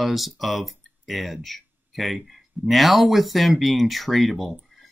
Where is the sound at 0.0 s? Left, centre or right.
Centre.